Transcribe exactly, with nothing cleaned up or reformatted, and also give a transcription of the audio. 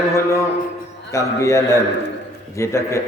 হলো কালবি এলেম, যেটাকে।